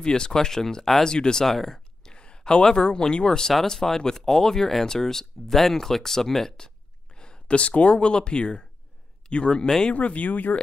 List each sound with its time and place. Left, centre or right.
0.0 s speech: left
1.4 s speech: centre
2.0 s a sound: left
3.3 s speech: left
7.2 s speech: left
9.9 s speech: left